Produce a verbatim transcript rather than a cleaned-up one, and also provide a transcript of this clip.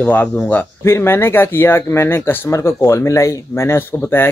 जवाब दूंगा। फिर मैंने क्या किया कि मैंने कस्टमर को कॉल मिलाई, मैंने उसको बताया।